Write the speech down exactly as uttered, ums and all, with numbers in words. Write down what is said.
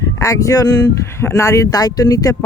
একজন নারীর দায়িত্ব নিতে।